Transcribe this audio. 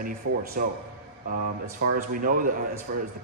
So as far as we know, as far as the